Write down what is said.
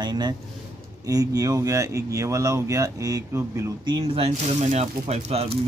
है, एक ये हो गया, एक ये वाला हो गया, एक ब्लू। तीन डिज़ाइन सिर्फ मैंने आपको 5 स्टार।